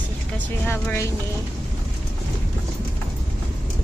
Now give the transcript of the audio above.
Because we have rainy.